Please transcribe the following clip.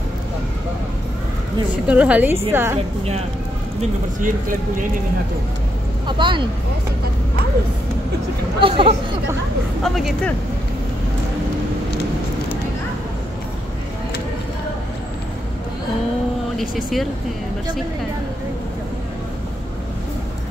Siti Nurhaliza. Kalian punya ini, ngebersihin kalian punya ini nih satu. Apaan? Oh, sikat alis. Oh, begitu. Oh, disisir, bersihkan.